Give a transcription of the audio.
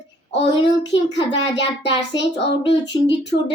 Oyunun kim kazanacak derseniz orada 3. turda.